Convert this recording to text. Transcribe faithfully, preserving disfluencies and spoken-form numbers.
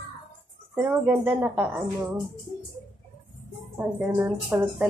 Pero maganda naka ano. Ah, ganun pala.